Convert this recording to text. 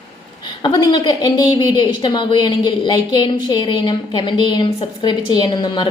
അപ്പോൾ നിങ്ങൾക്ക് എന്റെ ഈ വീഡിയോ ഇഷ്ടമാകുകയാണെങ്കിൽ ലൈക്ക് ചെയ്യാനും ഷെയർ ചെയ്യാനും കമൻറ്റ് ചെയ്യാനും സബ്സ്ക്രൈബ് ചെയ്യാനൊന്നും.